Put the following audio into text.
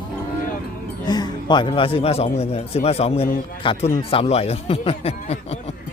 ห้อยเพิ่นว่าซื้อมา20,000ซื้อมา20,000ขาดทุน300